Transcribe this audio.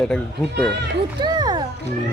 এটা ঘুটো। ঘুটো।